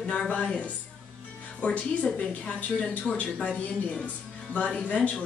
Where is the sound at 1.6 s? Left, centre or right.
Left.